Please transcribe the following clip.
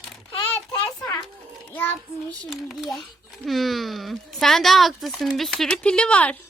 He, ters yapmışım diye. Sen de haklısın. Bir sürü pili var.